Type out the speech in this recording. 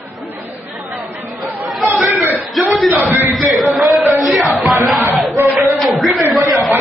Non, je vous dis la vérité. Qui a pas là? Lui-même, il voit qu'il y a pas.